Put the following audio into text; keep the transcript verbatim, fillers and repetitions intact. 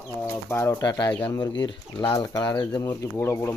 বারোটা টাইগার মুরগির লাল কালারের যে মুরগি, বড় বড়।